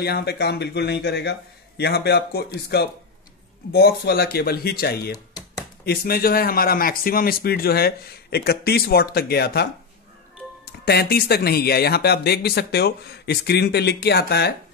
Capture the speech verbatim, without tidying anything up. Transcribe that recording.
यहाँ पे काम बिल्कुल नहीं करेगा। यहाँ पे आपको इसका बॉक्स वाला केबल ही चाहिए। इसमें जो है हमारा मैक्सिमम स्पीड जो है इकतीस वॉट तक गया था, तैंतीस तक नहीं गया। यहाँ पे आप देख भी सकते हो, स्क्रीन पे लिख के आता है।